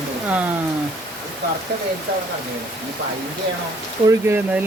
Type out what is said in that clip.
ആ. കറുത്ത വെയിൽസ് അവിടെ കണ്ടിരുന്നു. ഇനിയിപ്പോ അതിന്റെ ആണോ ഒഴുകി വരുന്നത്.